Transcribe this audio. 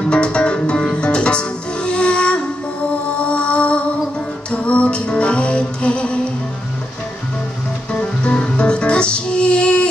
いつでもときめいて私。